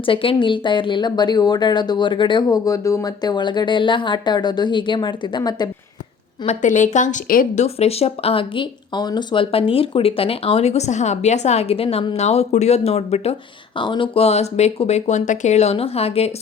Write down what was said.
Second ನಿಲ್ತಾ ಇರಲಿಲ್ಲ, ಬರೀ ಓಡಾಡೋದು, ಹೊರಗಡೆ ಹೋಗೋದು, ಮತ್ತು ಒಳಗಡೆ ಎಲ್ಲ ಆಟ ಆಡೋದು, ಹೀಗೆ ಮಾಡ್ತಿದ್ದ. ಮತ್ತು ಲೇಖಾಂಶ್ ಎದ್ದು ಫ್ರೆಶ್ ಅಪ್ ಆಗಿ ಅವನು ಸ್ವಲ್ಪ ನೀರು ಕುಡಿತಾನೆ. ಅವನಿಗೂ ಸಹ ಅಭ್ಯಾಸ ಆಗಿದೆ, ನಾವು ಕುಡಿಯೋದು ನೋಡಿಬಿಟ್ಟು ಅವನು ಬೇಕು ಬೇಕು ಅಂತ ಕೇಳೋನು. ಹಾಗೆ.